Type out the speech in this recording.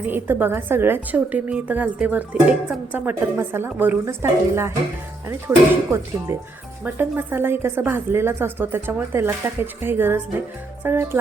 आणि इथं बघा, सगळ्यात शेवटी मी इथं घालते वरती एक चमचा मटन मसाला वरूनच टाकलेला आहे आणि थोडीशी कोथिंबीर. मटन मसाला ही कसं भाजलेलाच असतो, त्याच्यामुळे तेलात टाकायची काही गरज नाही. सगळ्यात.